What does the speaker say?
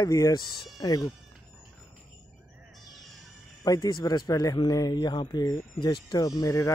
Years ago 35 बरस पहले हमने यहाँ पे जस्ट मेरे।